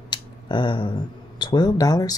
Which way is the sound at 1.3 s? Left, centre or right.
Centre.